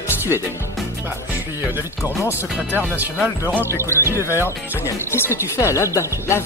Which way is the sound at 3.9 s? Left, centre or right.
Left.